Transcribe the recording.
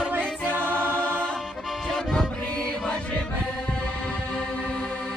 Чорнобрива живе.